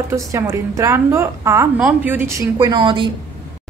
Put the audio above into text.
Stiamo rientrando a non più di 5 nodi.